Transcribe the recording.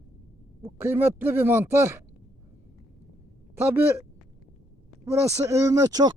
Bu kıymetli bir mantar. Tabi burası evime çok.